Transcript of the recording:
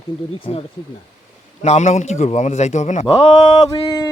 কিন্তু রিস্ক নেওয়াটা ঠিক না। না, আমরা এখন কি করবো? আমাদের যাইতে হবে না। ভাবি।